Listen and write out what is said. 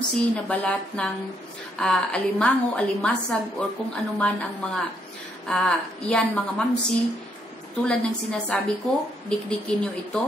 Na balat ng alimango, alimasag, or kung ano man ang mga yan mga mamsi. Tulad ng sinasabi ko, dikdikin nyo ito.